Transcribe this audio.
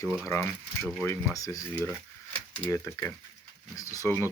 Кілограм живої маси звіра. Є таке. Стосовно